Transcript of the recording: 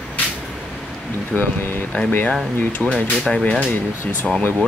Bình thường thì tay bé như chú này, chú tay bé thì chỉ xỏ 14.